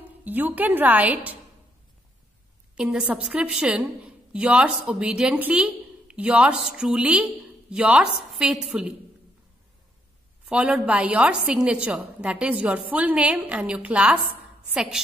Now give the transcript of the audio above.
You can write in the subscription, yours obediently, yours truly, yours faithfully, followed by your signature, that is your full name and your class section.